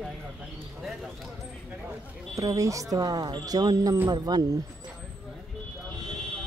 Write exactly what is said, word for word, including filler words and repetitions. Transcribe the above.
प्रवेश द्वार, zone number one.